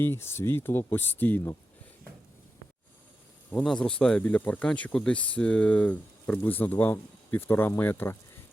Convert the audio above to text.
Світло постійно. Вона зростає біля парканчику десь приблизно 2-1,5 метра.